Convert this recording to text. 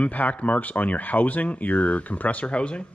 Impact marks on your housing, your compressor housing.